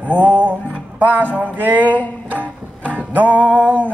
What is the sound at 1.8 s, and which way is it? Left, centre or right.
Music, left.